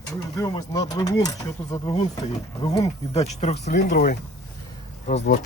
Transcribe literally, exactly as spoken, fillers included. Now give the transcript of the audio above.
Друзі, дивимось на двигун. Що тут за двигун стоїть? Двигун йде чотирьохциліндровий. Раз, два,